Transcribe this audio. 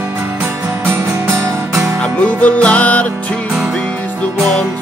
I move a lot of TVs, the ones